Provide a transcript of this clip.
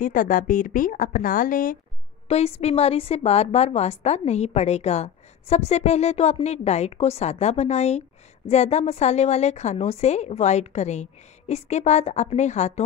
तदाबीर भी अपना लें तो इस बीमारी से बार बार वास्ता नहीं पड़ेगा। सबसे पहले तो अपनी डाइट को सादा बनाएं, ज़्यादा मसाले वाले खानों से अवॉइड करें। इसके बाद अपने हाथों।